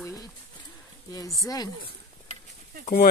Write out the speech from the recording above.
E zen. Como.